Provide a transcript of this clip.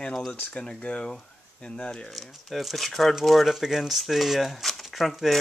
Panel that's going to go in that area. So put your cardboard up against the trunk there.